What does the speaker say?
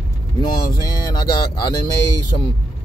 You know what I'm saying? I done made some.